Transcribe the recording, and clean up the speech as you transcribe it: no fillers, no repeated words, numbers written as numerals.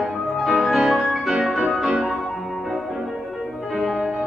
(no speech)